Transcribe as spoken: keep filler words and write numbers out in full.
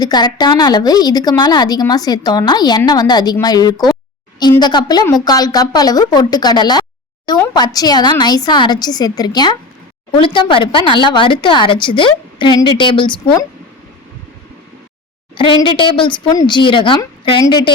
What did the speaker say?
இது கரெக்டான அளவு. இதுக்கு மேலே அதிகமாக சேர்த்தோன்னா எண்ணெய் வந்து அதிகமாக இழுக்கும். இந்த கப்பில் முக்கால் கப் அளவு பொட்டுக்கடலை, இதுவும் பச்சையாக தான் நைஸாக அரைச்சி சேர்த்துருக்கேன். உளுத்தம் பருப்பை நல்லா வறுத்து அரைச்சது ரெண்டு டேபிள் ஸ்பூன், ரெண்டு டேபிள் ஸ்பூன் ஜீரகம், ரெண்டு.